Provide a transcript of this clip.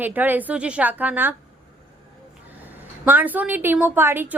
હેઠળ એસઓજી શાખાના માણસોની ટીમો પાડી.